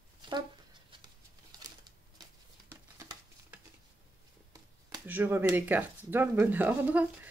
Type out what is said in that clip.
Hop. Je remets les cartes dans le bon ordre.